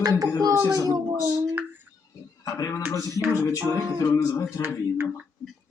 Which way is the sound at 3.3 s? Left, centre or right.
Left.